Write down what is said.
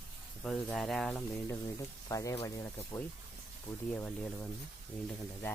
അപ്പോൾ അത് ധാരാളം വീണ്ടും വീണ്ടും പഴയ വള്ളികളൊക്കെ പോയി പുതിയ വള്ളികൾ വന്ന് വീണ്ടും കണ്ടു.